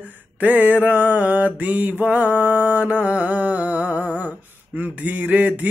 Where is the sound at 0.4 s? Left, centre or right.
Right.